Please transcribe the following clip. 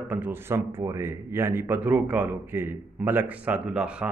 50 پورې، یعنی په 3 کالو کې ملک سعدالله خان.